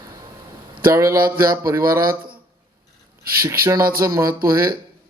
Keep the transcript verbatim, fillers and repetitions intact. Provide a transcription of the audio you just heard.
त्यावेळेला त्या परिवारात शिक्षणाचं महत्त्व हे.